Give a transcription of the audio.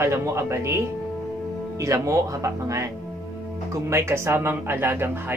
Lamo a bali, ilamo ha pamangan. Kung may kasamang alagang hayop,